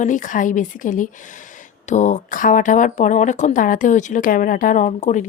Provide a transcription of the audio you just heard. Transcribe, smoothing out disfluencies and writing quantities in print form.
খাই বেসিক্যালি। তো খাওয়া টাওয়ার পরে অনেকক্ষণ দাঁড়াতে হয়েছিল, ক্যামেরাটা আর অন করিনি।